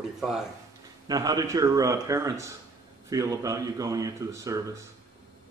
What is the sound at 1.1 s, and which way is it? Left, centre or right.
A man's voice, centre.